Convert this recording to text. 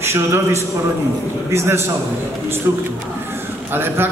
Środowisk polonijnych, biznesowych, struktur. Ale